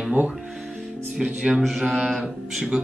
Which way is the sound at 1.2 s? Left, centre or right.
Centre.